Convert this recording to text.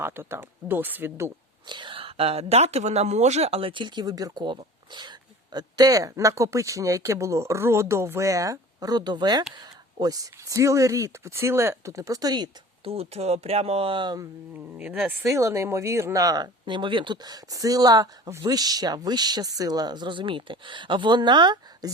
Там досвіду. Дати вона може, але тільки вибірково. Те накопичення, яке було родове, ось цілий рід, ціле, тут не просто рід, тут прямо йде сила неймовірна, неймовірна, тут сила вища, вища сила, зрозумійте. Вона.